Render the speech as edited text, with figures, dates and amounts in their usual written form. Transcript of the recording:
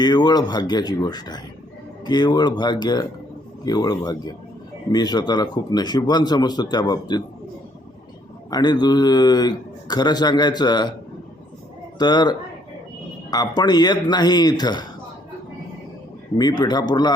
केवळ भाग्याची गोष्ट आहे, केवळ भाग्य, केवळ भाग्य. मी स्वतःला खूप नशीबवान समजतो त्या बाबतीत. आणि खरं सांगायचं तर आपण येत नाही इथं. मी पिठापूरला.